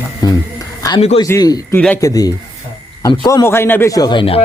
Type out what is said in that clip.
আমি কইছি তুই রাখে দে, আমি কমও খাই না বেশিও খাই না।